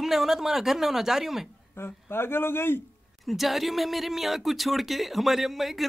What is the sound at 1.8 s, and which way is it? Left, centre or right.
A man's voice, left.